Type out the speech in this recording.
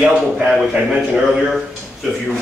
Elbow pad, which I mentioned earlier. So if you